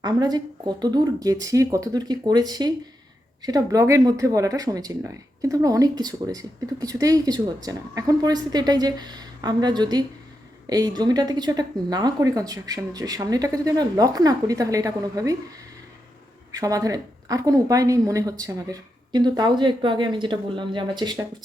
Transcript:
আমরা যে কতদূর গেছি, কতদূর কী করেছি সেটা ব্লগের মধ্যে বলাটা সমীচীন নয়, কিন্তু আমরা অনেক কিছু করেছি, কিন্তু কিছুতেই কিছু হচ্ছে না। এখন পরিস্থিতি এটাই যে আমরা যদি এই জমিটাতে কিছু একটা না করি, কনস্ট্রাকশন, সামনেটাকে যদি আমরা লক না করি, তাহলে এটা কোনোভাবেই সমাধানের আর কোনো উপায় নেই মনে হচ্ছে আমাদের। কিন্তু তাও যে একটু আগে আমি যেটা বললাম যে আমরা চেষ্টা করছি।